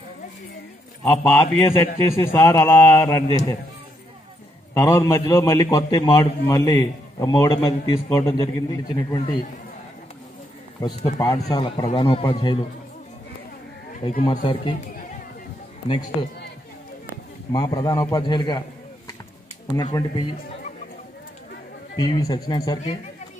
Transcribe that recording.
ఆ పాతయే సెట్ చేసి సార్ అలా రన్ చేశారు. తర్వాత మధ్యలో మళ్ళీ కొత్త మళ్ళీ మోడెం మీద తీసుకోవడం జరిగింది. ఇచ్చినటువంటి ప్రస్తుత పాఠశాల ప్రధానోపాధ్యాయులు రవికుమార్ సార్కి, నెక్స్ట్ మా ప్రధానోపాధ్యాయులుగా ఉన్నటువంటి పివి సత్యనారాయణ సార్కి.